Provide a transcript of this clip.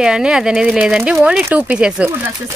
అని అది అనేది లేదండి, only 2 pieces. Two dresses.